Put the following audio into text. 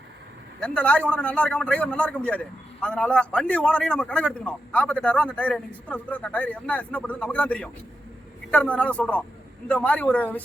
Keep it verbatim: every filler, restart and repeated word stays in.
எந்த லாரி ஓனரும் நல்லா இருக்காம டிரைவர் நல்லா இருக்க முடியாது. அதனால வண்டி ஓனரையும் நம்ம கணக்கு எடுத்துக்கணும். நாற்பத்தெட்டாயிரம் ரூபா அந்த டயர் நீங்க சுத்துற சுத்துற அந்த டயர் என்ன சின்னப்படுது நமக்கு தான் தெரியும். கிட்ட இருந்ததுனால சொல்றோம். இந்த மாதிரி ஒரு விஷயம்.